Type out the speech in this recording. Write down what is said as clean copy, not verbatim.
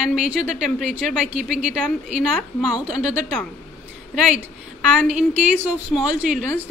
Measure the temperature by keeping it in our mouth under the tongue, right? And in case of small children,